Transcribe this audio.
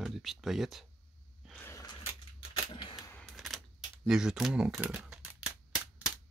Des petites paillettes. Les jetons, donc.